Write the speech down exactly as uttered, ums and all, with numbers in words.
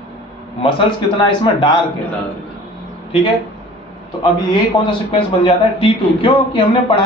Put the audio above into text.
Muscles कितना इसमें dark है, ठीक है। तो अब ये कौन सा सीक्वेंस बन जाता है, टी टू, क्यों कि हमने पढ़ा।